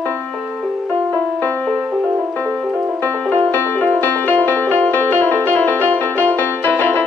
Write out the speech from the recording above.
(no speech)